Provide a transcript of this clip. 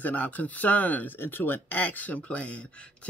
And our concerns into an action plan.